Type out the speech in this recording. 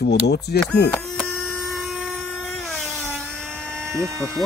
Воду вот здесь, ну, прошло.